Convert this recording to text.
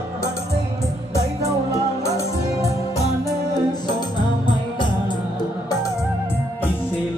गायदावलाङासै मानो सना माइनाव।